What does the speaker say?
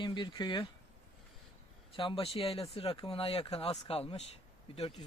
Bir köyü Çambaşı Yaylası rakımına yakın, az kalmış. Bir 400.